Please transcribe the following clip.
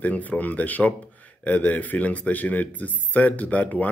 From the shop at the filling station. It is said that one.